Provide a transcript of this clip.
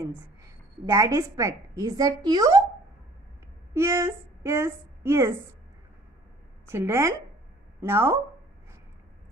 Daddy's pet, is that you? Yes, yes, yes. Children, now.